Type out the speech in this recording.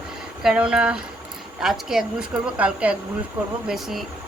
কেননা আজকে এক ব্রুশ করবো, কালকে এক ব্রুশ করবো, বেশি।